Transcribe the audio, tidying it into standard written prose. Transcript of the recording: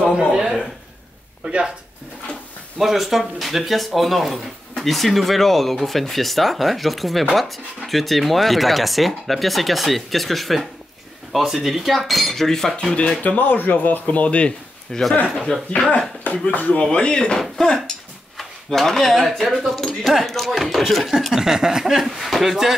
Regarde. Moi je stocke des pièces en ordre. Ici le nouvel ordre, donc on fait une fiesta, hein, je retrouve mes boîtes, tu es témoin. Il t'a cassé. La pièce est cassée, qu'est-ce que je fais? Oh, c'est délicat, je lui facture directement ou je lui envoie recommander? J'ai un petit main. Tu peux toujours envoyer. Ça va bien, hein. Tiens le temps pour dire, je vais l'envoyer. Je le tiens.